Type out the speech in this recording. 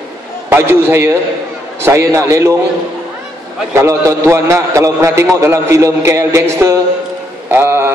Baju saya, saya nak lelong. Kalau tuan-tuan nak, kalau pernah tengok dalam filem KL Gangster,